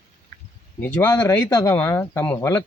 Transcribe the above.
ನಿಜವಾದ ರೈತ ಅದಾವ ತಮ್ಮ ಹೊಲಕ್ಕೆ.